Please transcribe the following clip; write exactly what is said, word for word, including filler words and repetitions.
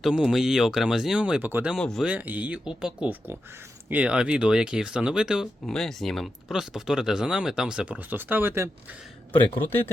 Тому ми її окремо знімемо і покладемо в її упаковку. І, а відео, яке її встановити, ми знімемо. Просто повторите за нами, там все просто вставити, прикрутити.